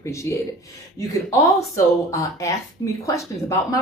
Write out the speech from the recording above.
Appreciate it. You can also ask me questions about my